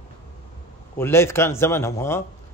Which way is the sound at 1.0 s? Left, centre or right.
Centre.